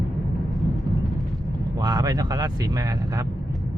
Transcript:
ขวาไปนครราชสีมานะครับ